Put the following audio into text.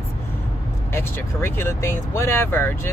extracurricular things, whatever.